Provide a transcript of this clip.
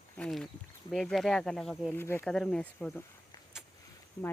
ಬೇಜಾರೇ ಆಗಲ್ಲ, ಇವಾಗ ಎಲ್ಲಿ ಬೇಕಾದರೂ ಮೇಯಿಸ್ಬೋದು.